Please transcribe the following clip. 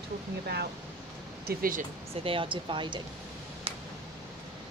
Talking about division, so they are dividing.